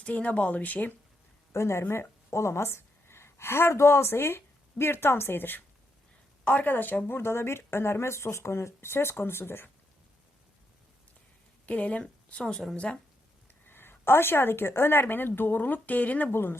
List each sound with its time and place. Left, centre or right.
0.0 s speech: left
1.5 s a woman's voice: left
11.6 s speech: left
13.7 s speech: left
16.3 s speech: left